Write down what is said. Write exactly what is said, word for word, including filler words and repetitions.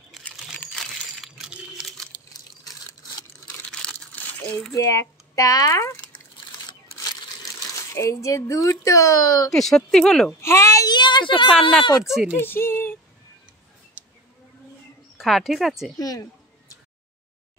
এই যে একটা, এই যে দুটো। কি সত্যি হলো? হ্যাঁ, তুই তো কান্না করছিলি। খা, ঠিক আছে। হুম।